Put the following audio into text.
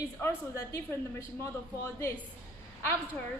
Is also the different machine model for this. After.